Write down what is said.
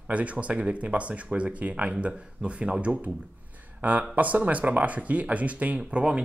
Mas a gente consegue ver que tem bastante coisa aqui ainda no final de outubro. Passando mais para baixo aqui, a gente tem provavelmente